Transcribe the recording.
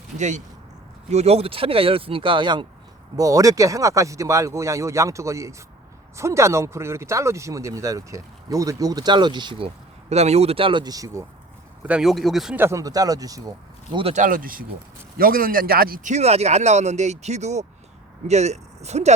이제 여기도 참이가 열렸으니까 그냥 뭐 어렵게 생각하시지 말고 그냥 요 양쪽을 손자 넝쿨을 이렇게 잘라 주시면 됩니다. 이렇게 요거도 잘라 주시고, 그 다음에 요거도 잘라 주시고, 그 다음에 여기 손자손도 잘라 주시고, 요거도 잘라 주시고, 여기는 이제 아직 뒤는 아직 안 나왔는데 이 뒤도 이제 손자.